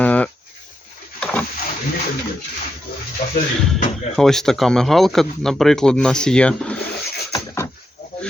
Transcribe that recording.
Ось така мигалка, наприклад, у нас є.